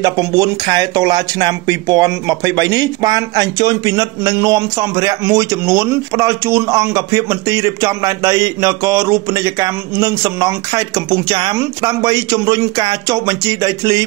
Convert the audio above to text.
19ខែតុលាឆ្នាំ2023នេះ បានអញ្ជើញពិនិត្យនិងនាំសម្ភារៈមួយចំនួនផ្ដល់ជូនអង្គភាពមន្ទីររៀបចំដែនដីនគររូបនីយកម្មនិងសំណង់ខេត្តកំពង់ចាម ដើម្បីជំរុញការចុះបញ្ជីដីធ្លី។